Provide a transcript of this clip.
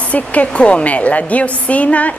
Tossiche come la diossina,